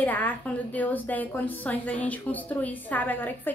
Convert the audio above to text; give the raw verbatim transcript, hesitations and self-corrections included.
Quando Deus der condições da gente construir, sabe? Agora que foi